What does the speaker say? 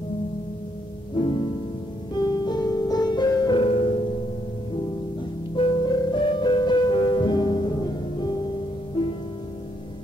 (no speech)